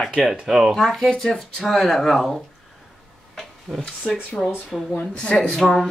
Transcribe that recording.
Packet. Oh. Packet of toilet roll. 6 rolls for £1. 6 1.